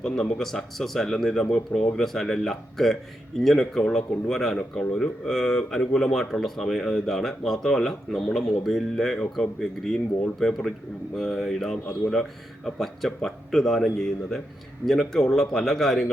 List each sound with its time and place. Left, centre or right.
0.0 s speech: centre